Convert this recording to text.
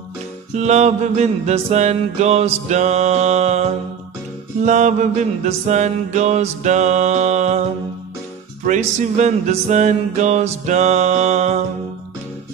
Love when the sun goes down. Love when the sun goes down. Praise you when the sun goes down.